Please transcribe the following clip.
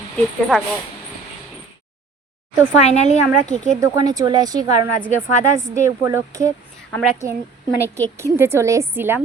দেখতে থাকো। তো ফাইনালি আমরা কেকের দোকানে চলে আসি, কারণ আজকে ফাদার্স ডে উপলক্ষে আমরা কেক কিনতে চলে এসেছিলাম।